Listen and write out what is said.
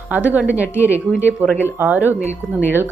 അത് കണ്ട് ഞെട്ടിയ രഘുവിന്റെ പുറകിൽ ആരോ നിൽക്കുന്ന നിഴൽ.